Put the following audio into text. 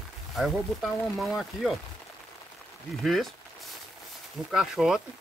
Aí eu vou botar uma mão aqui, ó, de gesso no caixote.